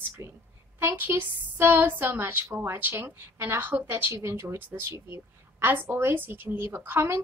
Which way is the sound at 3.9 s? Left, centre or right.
Right.